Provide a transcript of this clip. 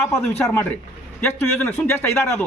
ಅದು ವಿಚಾರ ಮಾಡ್ರಿ. ಎಷ್ಟು ಯೋಜನೆ ಸುಮ್ ಜಸ್ಟ್ ಐದಾರು ಅದು.